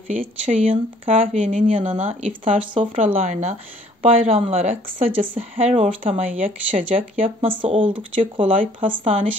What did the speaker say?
Çayın, kahvenin yanına, iftar sofralarına, bayramlara, kısacası her ortama yakışacak, yapması oldukça kolay pastane.